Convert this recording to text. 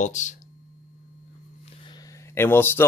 And we'll still